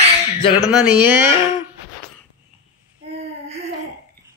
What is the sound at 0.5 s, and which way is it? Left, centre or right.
Speech, centre.